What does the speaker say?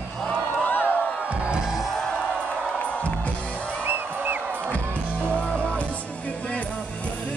इश्क तेरा।